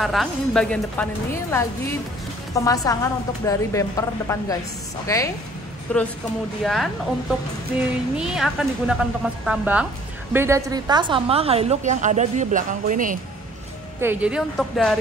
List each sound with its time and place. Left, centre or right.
0.0 s a woman's voice: centre; by 13.2 s right
14.0 s speech: centre